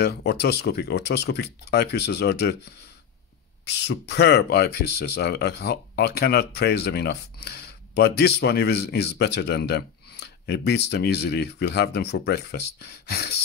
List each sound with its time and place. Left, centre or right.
0.0 s speech: left
3.6 s speech: left